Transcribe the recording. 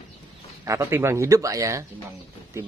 Atau timbang hidup Pak ya. Timbang.